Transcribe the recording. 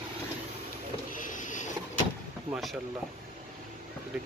ماشاءاللہ۔